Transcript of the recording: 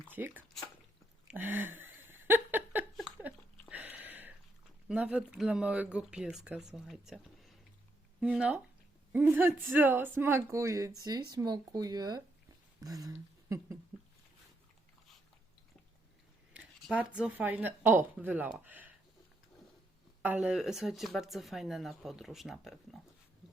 Momencik. Nawet dla małego pieska, słuchajcie. No, no co, smakuje ci, smakuje. Bardzo fajne. O, wylała. Ale słuchajcie, bardzo fajne na podróż na pewno.